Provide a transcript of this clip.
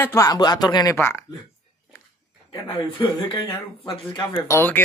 Pak, mbok atur ngene, Pak. Kan awe boleh kan nyari patus kafe, Pak. Oke.